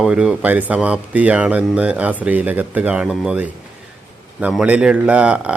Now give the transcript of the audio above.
ഒരു പരിസമാപ്തിയാണെന്ന് ആ ശ്രീലകത്ത് കാണുന്നത്. നമ്മളിലുള്ള